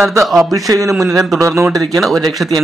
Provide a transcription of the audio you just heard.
സ്ഥാനത്ത് അഭിഷേകിന് മുന്നേറ്റം തുടർന്നുകൊണ്ടിരിക്കുകയാണ്. 1,80,000.